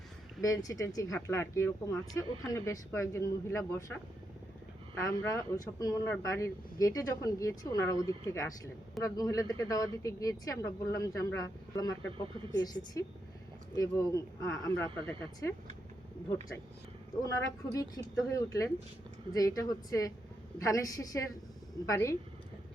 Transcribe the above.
বেঞ্চি টেঞ্চি ঘাটলা আর কি এরকম আছে। ওখানে বেশ কয়েকজন মহিলা বসা। তা আমরা ওই স্বপন মোল্লার বাড়ির গেটে যখন গিয়েছি, ওনারা ওদিক থেকে আসলেন। আমরা মহিলাদেরকে দাওয়া দিতে গিয়েছি, আমরা বললাম যে আমরা মার্কার পক্ষ থেকে এসেছি এবং আমরা আপনাদের কাছে ভোট চাই। তো ওনারা খুবই ক্ষিপ্ত হয়ে উঠলেন যে এটা হচ্ছে ধানের শীষের বাড়ি।